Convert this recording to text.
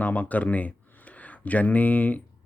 करणे, ज्यांनी.